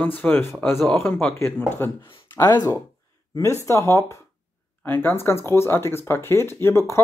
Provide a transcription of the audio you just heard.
12, also auch im Paket mit drin. Also, Mr. Hopp, ein ganz, ganz großartiges Paket. Ihr bekommt